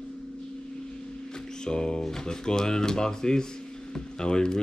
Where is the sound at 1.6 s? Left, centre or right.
Centre.